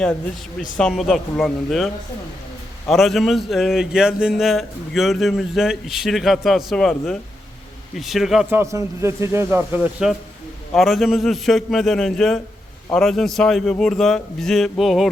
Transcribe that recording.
Geldi. İstanbul'da kullanılıyor. Aracımız geldiğinde gördüğümüzde işçilik hatası vardı. İşçilik hatasını düzelteceğiz arkadaşlar. Aracımızı sökmeden önce aracın sahibi burada bizi bu.